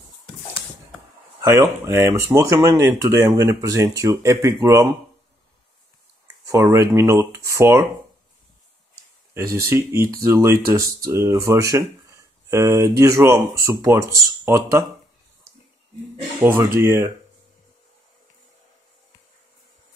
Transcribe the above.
Hi all, I am Smokerman and today I'm going to present you EpicRom for Redmi Note 4. As you see, it's the latest version. This ROM supports OTA, over the air.